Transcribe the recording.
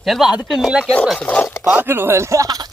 செல்வா, அதுக்கு நீலாம் கேட்கக்கூடாது செல்வா. பார்க்கணும்.